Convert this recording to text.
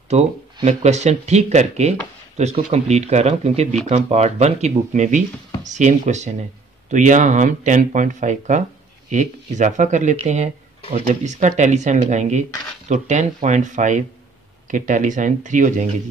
तो मैं क्वेश्चन ठीक करके तो इसको कंप्लीट कर रहा हूँ क्योंकि बीकॉम पार्ट 1 की बुक में भी सेम क्वेश्चन है। तो यहाँ हम 10.5 का एक इजाफा कर लेते हैं और जब इसका टैली साइन लगाएंगे तो 10.5 के टैली साइन 3 हो जाएंगे जी।